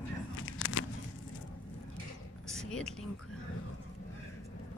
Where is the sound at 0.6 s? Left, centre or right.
Left.